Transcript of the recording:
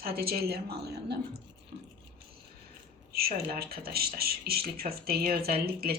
Sadece ellerimi alıyorsun değil mi? Şöyle arkadaşlar, içli köfteyi özellikle.